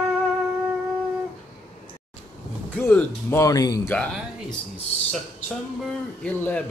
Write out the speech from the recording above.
Good morning, guys. It's September 11.